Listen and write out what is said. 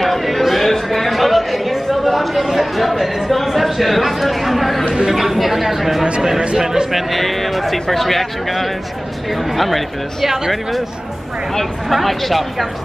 Oh, look, you spelled it on It's Filmception. Wristband, wristband, wristband, and let's see first reaction, guys. I'm ready for this. You ready for this? I might shop first.